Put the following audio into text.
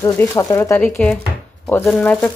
যদি 17 তারিখে ওজন মেপে।